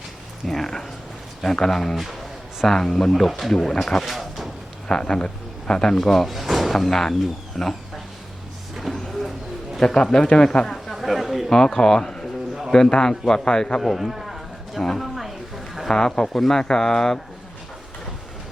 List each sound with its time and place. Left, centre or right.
0.4 s a man's voice: centre
4.1 s a sound: centre
4.9 s speech: left
6.0 s a man's voice: centre
6.3 s sliding door: centre
6.7 s a man's voice: centre
7.6 s speech: centre
8.7 s a sound: centre
9.8 s speech: centre
10.9 s a sound: centre
11.4 s a man's voice: centre
13.8 s speech: centre
14.8 s a sound: centre
15.9 s a man's voice: centre